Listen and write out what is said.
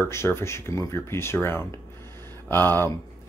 Work surface, you can move your piece around.